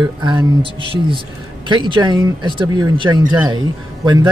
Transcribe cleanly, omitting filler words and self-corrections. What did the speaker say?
And she's Katie Jane, SW and Jane Day, when